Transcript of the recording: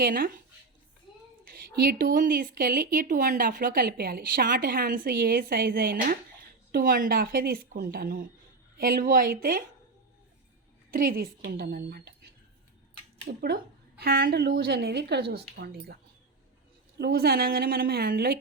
ఓకేనా? ఈ 2ని తీసుకెళ్ళి ఈ 2.5లో కలిపేయాలి. షార్ట్ హ్యాండ్స్ ఏ సైజ్ అయినా 2.5 తీసుకుంటాను. ఎల్బో అయితే 3 తీసుకుంటాను అనమాట. ఇప్పుడు హ్యాండ్ లూజ్ అనేది ఇక్కడ చూసుకోండి. ఇలా లూజ్ అనగానే మనం హ్యాండ్లో.